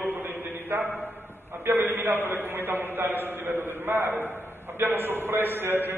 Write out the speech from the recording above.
Le indennità, abbiamo eliminato le comunità montane sul livello del mare, abbiamo soppresso e